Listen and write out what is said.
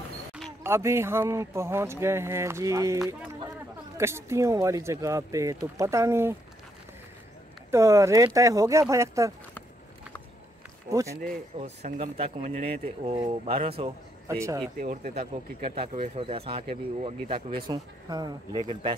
अभी हम पहुंच गए हैं जी कश्तियों वाली जगह पे। तो पता नहीं तो रेट तय हो गया भाई अख्तर? पूछ। कहंदे ओ संगम तक वंजणे ते ओ 1200 ते इते और ते तक ओ किकर तक वेसो ते असां आखे भी ओ अग्गी तक वेसूं। हाँ। लेकिन पैसे।